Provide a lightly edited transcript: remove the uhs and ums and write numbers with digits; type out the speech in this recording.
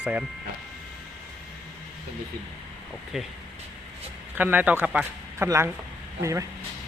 แสน ครับ เครื่องเบนซิน โอเค คันไหนต่อครับปะคันหลังมีไหม